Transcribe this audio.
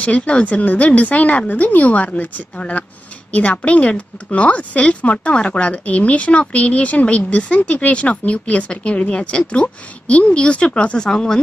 ஷெல்ஃபில் வச்சுருந்தது, டிசைனாக இருந்தது, நியூவாக இருந்துச்சு, அவ்வளோதான். இது அப்படியே இங்கே எடுத்துக்கணும், செல்ஃப் மட்டும் வரக்கூடாது. Emission of radiation by disintegration of nucleus வரைக்கும் எழுதியாச்சு. Through induced process. அவங்க வந்து